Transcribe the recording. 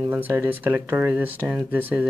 One side is collector resistance. This is